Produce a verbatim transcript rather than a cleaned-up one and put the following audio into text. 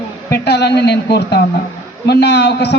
పెట్టాలని నేను కోరుతా ఉన్నా. మొన్న ఒక.